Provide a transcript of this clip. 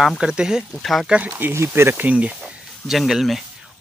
काम करते हैं, उठाकर यहीं पे रखेंगे जंगल में।